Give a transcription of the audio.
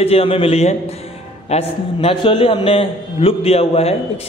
ये हमें मिली है। नेचुरली हमने लुक दिया हुआ है। एक।